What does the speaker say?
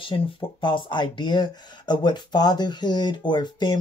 False idea of what fatherhood or family.